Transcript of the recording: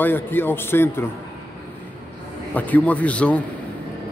Vai aqui ao centro. Aqui uma visão.